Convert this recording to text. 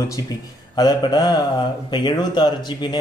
GB. அதை விட இப்போ 76 ஜிபினே.